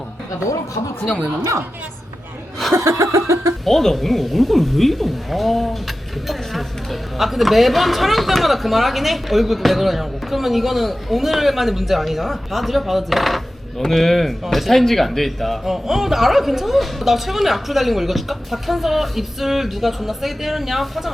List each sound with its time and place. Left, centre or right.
1.0 s speech: centre
2.7 s a sound: right
3.7 s speech: centre